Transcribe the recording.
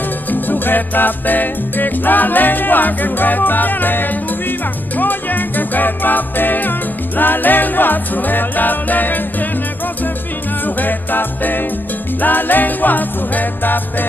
Sujétate, la lengua, sujétate. Sujétate, la lengua, sujétate. Sujétate, la lengua, sujétate.